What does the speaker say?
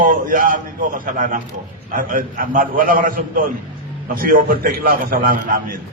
Iaamin ko, kasalanan ko. Walang rason doon. Kasi overtake lang, kasalanan namin.